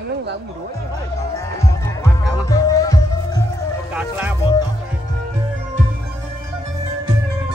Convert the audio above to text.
ហ្នឹងឡើងមួយរួច ការស្លាបង។